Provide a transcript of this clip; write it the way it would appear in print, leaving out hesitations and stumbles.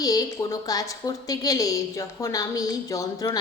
কোনো কাজ করতে গেলে যখন আমি যন্ত্রণা।